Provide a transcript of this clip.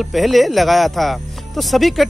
पहले लगाया था। तो सभी।